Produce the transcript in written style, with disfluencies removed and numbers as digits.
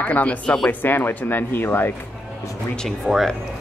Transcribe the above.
On the Subway sandwich, and then he is reaching for it.